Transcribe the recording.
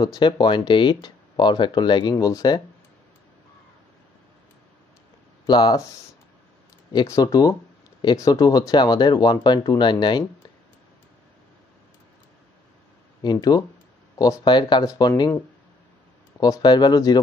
হচ্ছে 0.8 power factor lagging বলছে, plus XO2 হচ্ছে আমাদের 1.299 ইন্টু কস ফাইয়ের কারেসপন্ডিং কস ফাইয়ের ভ্যালু 0.